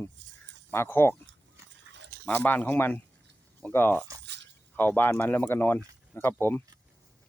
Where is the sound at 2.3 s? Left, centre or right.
Left.